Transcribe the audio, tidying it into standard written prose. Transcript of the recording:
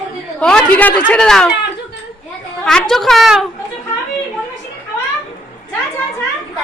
ও ঠিক আছে, ছেড়ে দাও। আর্য খাও। যা যা যা।